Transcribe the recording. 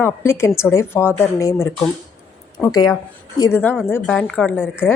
அப்ளிகன்ஸோடைய father name இருக்கும். ஓகேயா? இதுதான் வந்து பேன் கார்டில் இருக்கிற.